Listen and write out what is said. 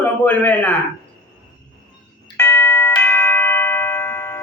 বলবে না।